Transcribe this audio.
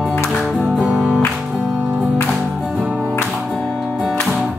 (no speech)